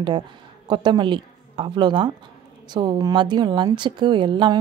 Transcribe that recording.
கொத்தமல்லி, அவ்வளோதான். ஸோ மதியம் லஞ்சுக்கு எல்லாமே.